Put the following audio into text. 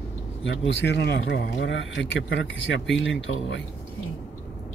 Ya pusieron la roja, ahora hay que esperar que se apilen todo ahí. Sí.